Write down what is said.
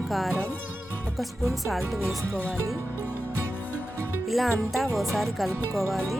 కారం, 1 spoon salt వేసుకోవాలి. ఇలా అంతా ఓసారి కలుపుకోవాలి.